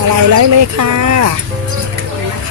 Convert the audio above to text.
อะไรเลยค่ะ